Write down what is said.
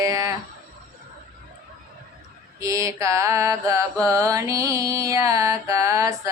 એકાગ બની આકાશ.